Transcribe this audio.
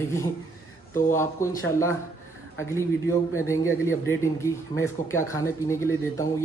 तो आपको इंशाल्लाह अगली वीडियो में देंगे अगली अपडेट इनकी, मैं इसको क्या खाने पीने के लिए देता हूँ।